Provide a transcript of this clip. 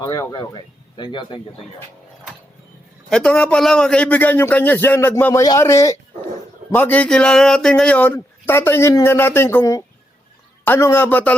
Okay. Thank you, thank you, thank you. Ito nga pala mga kaibigan, yung kanya siyang nagmamayari. Makikilala natin ngayon. Tatingin nga natin kung ano nga ba talaga.